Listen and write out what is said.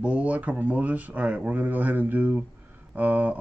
Boy, Cooper Moses. All right, we're going to go ahead and do.